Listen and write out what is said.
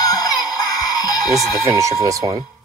This is the finisher for this one.